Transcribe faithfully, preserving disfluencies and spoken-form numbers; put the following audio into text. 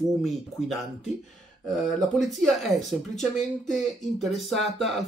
Fumi inquinanti. Eh, la polizia è semplicemente interessata al